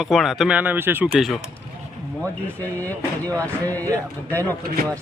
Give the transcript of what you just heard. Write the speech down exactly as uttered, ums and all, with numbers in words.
મકવાણા, તમે આના વિશે શું કહેશો? મોદી છે એ એક પરિવાર છે, એ બધાનો પરિવાર.